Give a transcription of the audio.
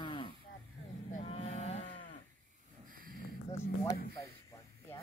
Sad truth, but you know what? This white-faced one. Yeah.